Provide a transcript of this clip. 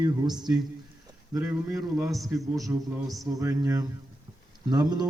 Гості, дарив миру, ласки Божого благословення. На много.